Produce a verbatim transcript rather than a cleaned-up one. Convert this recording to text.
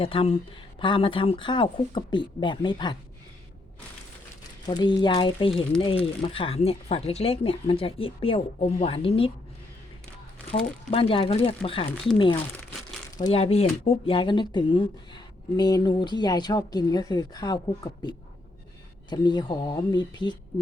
จะทำพามาทำข้าวคลุกกะปิแบบไม่ผัด พอดียายไปเห็นไอ้มะขามเนี่ยฝักเล็ก ๆ เนี่ยมันจะเปรี้ยวอมหวานนิดๆเขาบ้านยายก็เรียกมะขามขี้แมว พอยายไปเห็นปุ๊บยายก็นึกถึงเมนูที่ยายชอบกินก็คือข้าวคลุกกะปิ จะมีหอมมีพริก